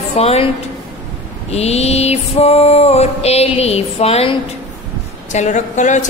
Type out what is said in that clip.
Elephant. E for elephant. ચાલો, colour.